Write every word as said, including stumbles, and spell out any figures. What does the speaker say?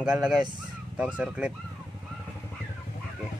Tanggal na guys itong circlip. Okay.